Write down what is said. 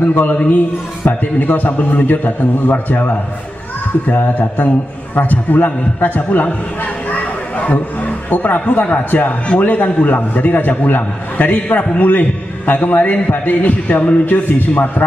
Kalau ini batik menika sampun meluncur datang luar Jawa. Sudah datang Raja Pulang ya, Raja Pulang. Oh, Prabu kan raja, Mulih kan pulang, jadi Raja Pulang. Jadi Prabu Mulih. Nah, kemarin batik ini sudah meluncur di Sumatera.